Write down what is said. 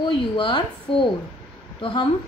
FOUR 4। तो हम